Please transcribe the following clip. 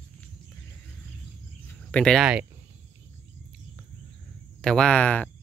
เป็นไปได้ แต่ว่า